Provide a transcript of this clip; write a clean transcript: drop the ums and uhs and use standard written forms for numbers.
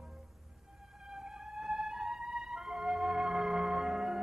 (no speech)